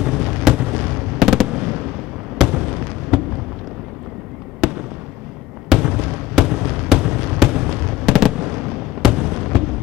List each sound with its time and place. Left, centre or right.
0.0 s fireworks: centre
1.1 s fireworks: centre
5.7 s fireworks: centre
9.1 s fireworks: centre